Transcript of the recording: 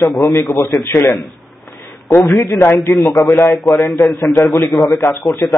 ভৌমিক উপস্থিত ছিলেন। কোভিড-19 মোকাবিলায় কোয়ারেন্টাইন সেন্টারগুলি কিভাবে কাজ করছে তা।